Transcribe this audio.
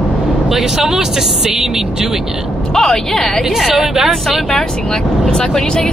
Like if someone was to see me doing it. Oh yeah, it's so embarrassing. It's so embarrassing. Like it's like when you take a